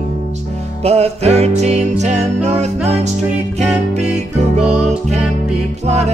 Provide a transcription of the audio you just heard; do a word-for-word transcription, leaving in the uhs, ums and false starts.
But thirteen ten North ninth Street can't be Googled, can't be plotted.